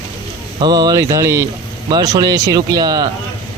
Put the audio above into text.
હવાવાળી ધાણી 1280 રૂપિયા.